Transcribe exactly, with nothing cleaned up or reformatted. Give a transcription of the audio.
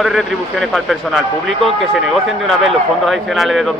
Retribuciones para el personal público, que se negocien de una vez los fondos adicionales de dos.